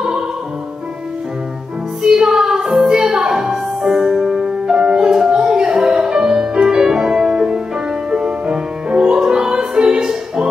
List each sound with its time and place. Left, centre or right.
2.0 s music: centre